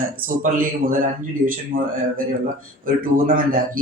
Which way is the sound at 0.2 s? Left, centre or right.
Right.